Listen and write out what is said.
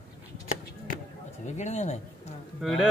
اچھا، وکٹ ویندے؟ ویڈیو۔